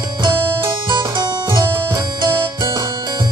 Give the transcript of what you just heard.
(no speech)